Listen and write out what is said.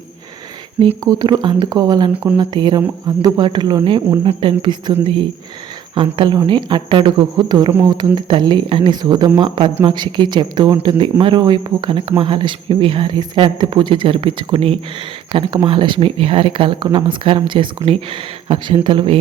నీ కూతురు అందుకోవాలనుకున్న తీరం అందుబాటులోనే ఉన్నట్టు అనిపిస్తుంది. అంతలోనే అట్టడుగుకు దూరం అవుతుంది తల్లి అని సోదమ్మ పద్మాక్షికి చెప్తూ ఉంటుంది. మరోవైపు కనక మహాలక్ష్మి విహారీ శాంతి పూజ జరిపించుకుని కనక మహాలక్ష్మి విహారీ కాలకు నమస్కారం చేసుకుని అక్షంతలు.